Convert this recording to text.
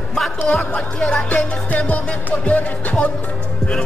Mato a cualquiera y en este momento yo respondo.